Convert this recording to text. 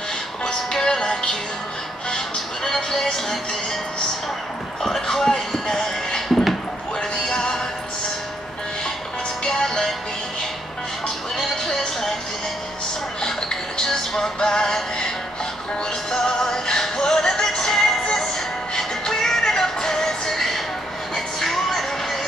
What's a girl like you doing in a place like this? On a quiet night, what are the odds? And what's a guy like me doing in a place like this? I could've just walked by. Who would've thought? What are the chances that we ended up dancing? It's you and I'm.